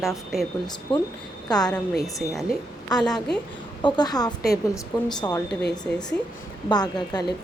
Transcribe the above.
Half table spoon కారం వేసేయాలి. అలాగే ఒక half table spoon salt వేసేసి బాగా కలిపి.